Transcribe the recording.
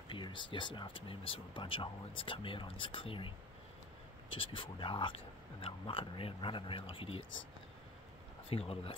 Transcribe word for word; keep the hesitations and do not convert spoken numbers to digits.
Here is yesterday afternoon we saw a bunch of hinds come out on this clearing just before dark, and they were mucking around, running around like idiots. I think a lot of that